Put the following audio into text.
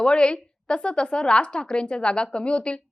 जवळ येईल तसं तसं राज ठाकरेंच्या जागा कमी होतील.